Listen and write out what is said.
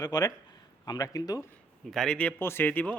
করেন, আমরা কিন্তু গাড়ি দিয়ে পৌঁছে দিব।